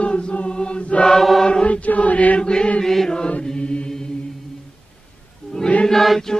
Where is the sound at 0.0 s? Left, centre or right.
Left.